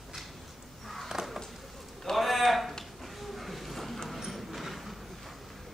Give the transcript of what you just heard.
誰？